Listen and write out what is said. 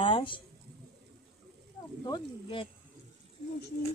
Don't get.